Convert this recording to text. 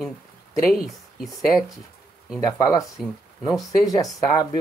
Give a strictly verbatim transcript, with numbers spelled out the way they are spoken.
Em três e sete ainda fala assim: não seja sábio.